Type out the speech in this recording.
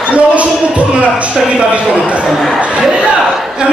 Лавашул бутун на куштаги бабизон тахана. Хела.